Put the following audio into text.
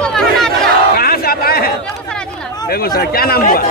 कहाँ से आप आए हैं? बेगूसराय। क्या नाम हुआ?